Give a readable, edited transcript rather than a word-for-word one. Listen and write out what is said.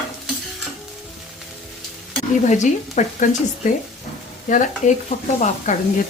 ही भाजी पटकन शिजते. याला एक फक्त वाफ काढून घेते.